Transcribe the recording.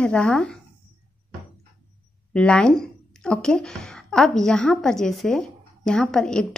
रहा line. Okay, अब यहाँ पर जैसे यहाँ पर एक।